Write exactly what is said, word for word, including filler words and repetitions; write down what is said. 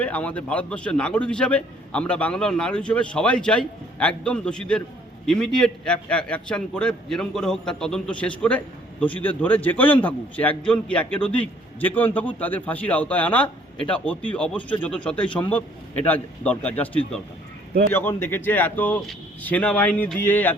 আমাদের ভারতবর্ষের নাগরিক হিসাবে, আমরা বাংলার নাগরিক হিসেবে সবাই চাই একদম দোষীদের ইমিডিয়েট অ্যাকশন করে, যেরকম করে হোক তার তদন্ত শেষ করে দোষীদের ধরে, যে কজন থাকুক, সে একজন কি একের অধিক, যে কজন থাকুক, তাদের ফাঁসির আওতায় আনা, এটা অতি অবশ্যই যত শতই সম্ভব এটা দরকার, জাস্টিস দরকার। যখন দেখেছে এত সেনাবাহিনী দিয়ে।